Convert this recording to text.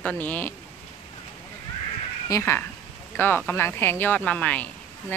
ต้นนี้ นี่ค่ะ ก็กำลังแทงยอดมาใหม่